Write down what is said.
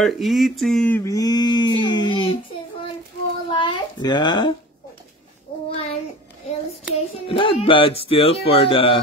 ETB. 2 weeks is one full art. Yeah? One illustration. Not bad still for the.